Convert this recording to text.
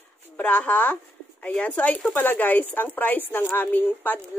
Braha. Ayan. So, ay, ito pala guys, ang price ng aming padlock.